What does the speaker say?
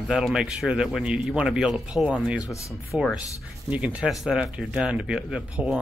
That'll make sure that when you want to be able to pull on these with some force, and you can test that after you're done to be able to pull